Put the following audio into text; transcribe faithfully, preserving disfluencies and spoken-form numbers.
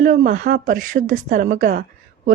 మహాపరిశుద్ధ స్థలముగా.